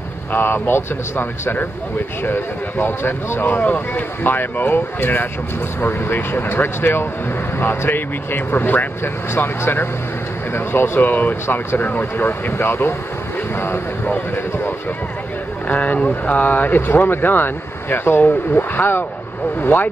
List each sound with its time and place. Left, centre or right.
0.3 s speech: left
5.8 s speech: left
15.6 s speech: left